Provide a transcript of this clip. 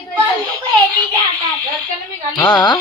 बंदूक आहे तिच्या हातात. हा.